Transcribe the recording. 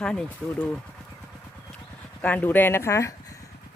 นี่ดูดู การดูแลนะคะ